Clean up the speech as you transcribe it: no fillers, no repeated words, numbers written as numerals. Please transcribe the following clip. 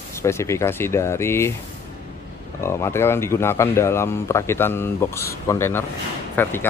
Spesifikasi dari material yang digunakan dalam perakitan box kontainer vertikal.